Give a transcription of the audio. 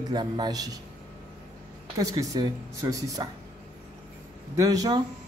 De la magie. Qu'est-ce que c'est? C'est aussi ça. Des gens.